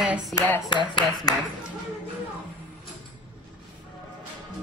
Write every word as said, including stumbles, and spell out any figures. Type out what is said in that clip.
Yes, yes, yes, yes, miss.